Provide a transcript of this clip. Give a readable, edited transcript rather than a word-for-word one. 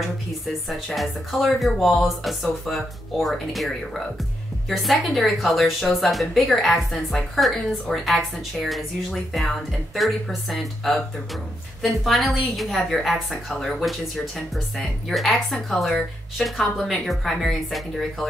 Pieces such as the color of your walls, a sofa, or an area rug. Your secondary color shows up in bigger accents like curtains or an accent chair and is usually found in 30% of the room. Then finally, you have your accent color, which is your 10%. Your accent color should complement your primary and secondary color.